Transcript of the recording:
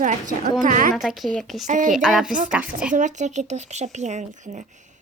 Zobaczcie, o tak. On był na takiej jakiejś takiej Ale daj ala wystawce. Zobaczcie, jakie to jest przepiękne.